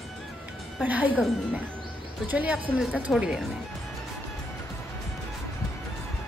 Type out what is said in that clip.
पढ़ाई करूँगी मैं। तो चलिए आपसे मिलते हैं थोड़ी देर में।